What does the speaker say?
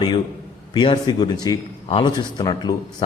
మరియు పీఆర్సీ గురించి ఆలోచిస్తున్నట్లు.